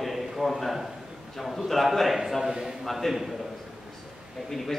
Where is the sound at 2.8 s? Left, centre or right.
Centre.